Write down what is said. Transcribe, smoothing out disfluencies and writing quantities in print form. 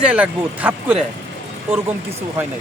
লাগবো ধাপ করে, ওরকম কিছু হয় নাই।